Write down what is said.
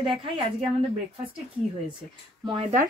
দেখাই আজকে আমাদের ব্রেকফাস্টে কি হয়েছে। ময়দার।